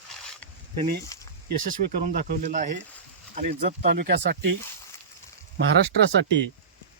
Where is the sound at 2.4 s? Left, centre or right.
Right.